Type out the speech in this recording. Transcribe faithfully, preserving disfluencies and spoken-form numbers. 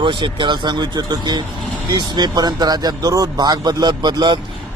शेतकऱ्याला सांगू इच्छितो की तीस मे पर्यंत राज्यात दररोज भाग बदलत बदलत.